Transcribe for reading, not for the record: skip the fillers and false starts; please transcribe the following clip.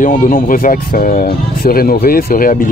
De nombreux axes se rénover, se réhabiliter.